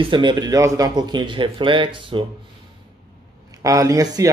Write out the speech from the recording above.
Também é brilhosa, dá um pouquinho de reflexo. A linha.